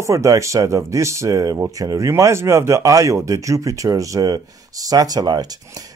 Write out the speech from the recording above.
Sulfur dioxide of this volcano reminds me of the Io, the Jupiter's satellite.